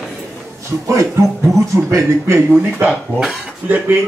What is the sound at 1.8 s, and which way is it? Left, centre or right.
Speech, right.